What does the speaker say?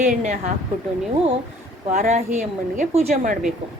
ಎಣ್ಣೆ ಹಾಕ್ಬಿಟ್ಟು ನೀವು ವಾರಾಹಿ ಅಮ್ಮನಿಗೆ ಪೂಜೆ ಮಾಡಬೇಕು.